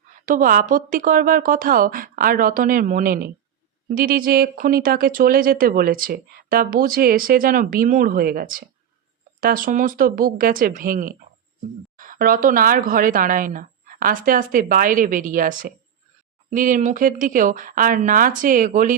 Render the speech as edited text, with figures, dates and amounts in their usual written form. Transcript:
তবু আপত্তি করবার কথাও আর রতনের মনে নেই। দিদি যে এক্ষুনি তাকে চলে যেতে বলেছে তা বুঝে সে যেন বিমূঢ় হয়ে গেছে। তার সমস্ত বুক গেছে ভেঙে। রতন আর ঘরে দাঁড়ায় না, আস্তে আস্তে বাইরে বেরিয়ে আসে। দিদির মুখের দিকেও আর না চেয়ে গলি।